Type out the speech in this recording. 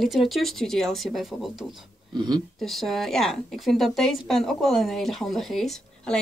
Literatuurstudie als je bijvoorbeeld doet. Dus ja, ik vind dat deze pen ook wel een hele handige is. Alleen